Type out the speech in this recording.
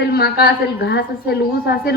मका असेल, घास असेल, ऊस असेल.